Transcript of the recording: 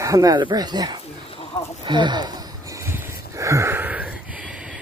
I'm out of breath now.